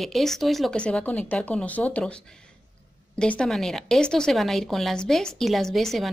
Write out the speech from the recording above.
Esto es lo que se va a conectar con nosotros. De esta manera, estos se van a ir con las Bs y las B se van